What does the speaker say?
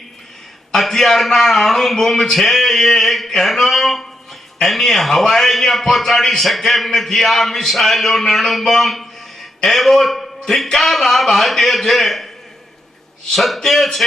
અત્યારના અણુબોમ્બ છે એ એની હવા અહીંયા પહોંચાડી શકે એમ નથી. આ મિસાઇલો, અણુબોમ્બ એવો ત્રિકાલ ભાગ્ય છે, સત્ય છે.